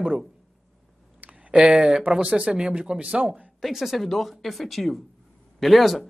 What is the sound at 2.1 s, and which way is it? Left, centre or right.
Speech, right.